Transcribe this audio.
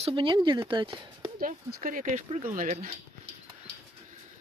Особо негде летать. Ну да, он скорее, конечно, прыгал, наверное.